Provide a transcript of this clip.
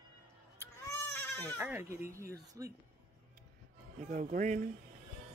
And I gotta get these kids to sleep. There go Granny.